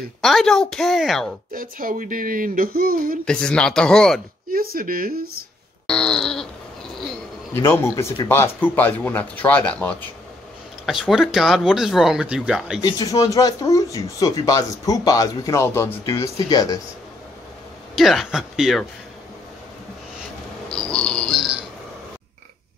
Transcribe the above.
I don't care. That's how we did it in the hood. This is not the hood. Yes, it is. You know, Moopus, if you buy us poop eyes, you wouldn't have to try that much. I swear to God, what is wrong with you guys? It just runs right through you. So if you buy us poop eyes, we can all do this together. Get out of here.